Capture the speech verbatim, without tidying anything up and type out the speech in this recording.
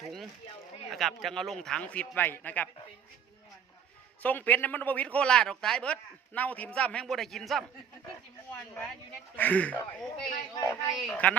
ถุง นะครับจังเอาลงถังฟิตไว้นะครับ ส่งเป็นน่ะมันบ่วิดโคราชออกตายเบิดเน่าถิ่มซ้ำแห้งบ่ได้กินซ้ำ สิมวนวะอยู่ในตู้โอเคโอเค คัน